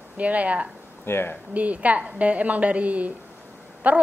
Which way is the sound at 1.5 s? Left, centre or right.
Right.